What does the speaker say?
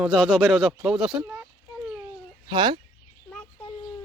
যাও যাও, বেরো যাও বাবু, যাচ্ছেন। হ্যাঁ।